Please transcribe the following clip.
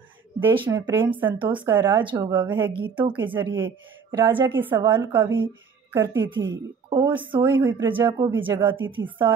देश में प्रेम संतोष का राज होगा। वह गीतों के जरिए राजा के सवाल का भी करती थी और सोई हुई प्रजा को भी जगाती थी।